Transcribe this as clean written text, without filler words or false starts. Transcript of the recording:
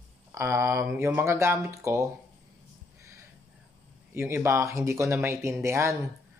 Yung mga gamit ko, yung iba hindi ko na maintindihan.